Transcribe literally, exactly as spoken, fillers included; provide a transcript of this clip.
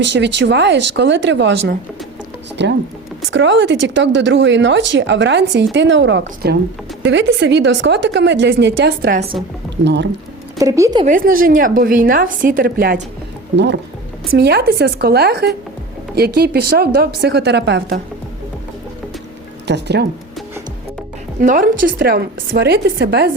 Що відчуваєш, коли тривожно. Стрьом. Скролити TikTok до другої ночі, а вранці йти на урок. Стрьом. Дивитися відео з котиками для зняття стресу. Норм. Терпіти виснаження, бо війна, всі терплять. Норм. Сміятися з колеги, який пішов до психотерапевта. Та стрьом. Норм чи стрьом сварити себе.